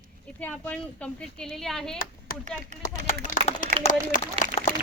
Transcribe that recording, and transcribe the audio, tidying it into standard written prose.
इथे आपण कंप्लीट केलेली आहे. पुढच्या ॲक्टिव्हिटीसाठी आपण पुढच्या शनिवारी भेटू.